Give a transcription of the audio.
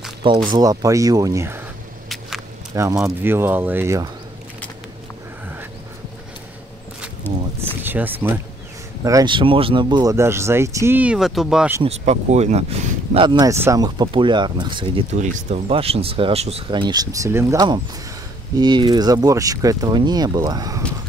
Ползла по Йоне. Прямо обвивала ее. Вот, сейчас мы... Раньше можно было даже зайти в эту башню спокойно. Одна из самых популярных среди туристов башен с хорошо сохранившимся лингамом. И заборчика этого не было.